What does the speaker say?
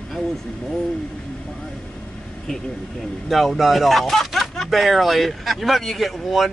I was molded by. Can't hear me, can you? No, not at all. Barely. You might get one.